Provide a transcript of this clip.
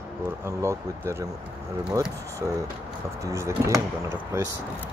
or unlock with the remote, so I have to use the key. I'm gonna replace.